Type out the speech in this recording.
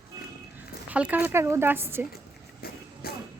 হালকা হালকা রোদ আসছে।